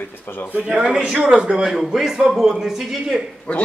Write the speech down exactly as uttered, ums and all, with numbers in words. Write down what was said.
Пожалуйста. Я вам еще раз говорю, вы свободны, сидите.